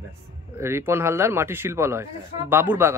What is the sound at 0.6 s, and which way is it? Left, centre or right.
Speech, centre.